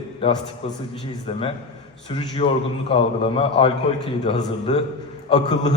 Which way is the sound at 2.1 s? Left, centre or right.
Centre.